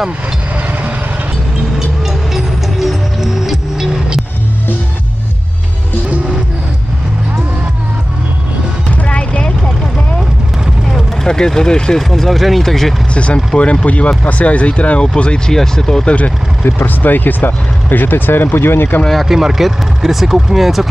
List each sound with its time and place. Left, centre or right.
2.3 s music: centre
8.8 s music: left
11.2 s speech: centre
13.1 s speech: left
16.6 s speech: left
19.2 s speech: centre